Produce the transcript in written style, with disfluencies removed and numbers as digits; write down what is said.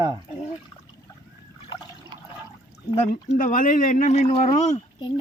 இந்த வலையில் என்ன மீன் வரும்?